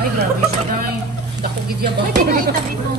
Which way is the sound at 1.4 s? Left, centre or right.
Right.